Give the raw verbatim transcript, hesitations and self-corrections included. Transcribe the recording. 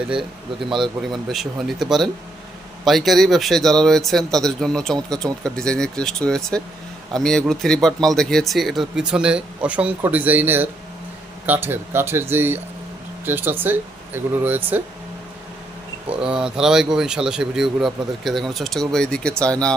চাইলে যদি মালের পরিমাণ বেশি হয় নিতে পারেন। পাইকারি ব্যবসায়ী যারা রয়েছেন তাদের জন্য চমৎকার চমৎকার ডিজাইনের ক্রেস্ট রয়েছে। আমি এগুলো থ্রি পার্ট মাল দেখিয়েছি, এটার পিছনে অসংখ্য ডিজাইনের কাঠের কাঠের যেই ক্রেস্ট আছে এগুলো রয়েছে। ধারাবাহিকভাবে ইনশাল্লাহ সেই ভিডিওগুলো আপনাদেরকে দেখানোর চেষ্টা করবো। এইদিকে চায়না।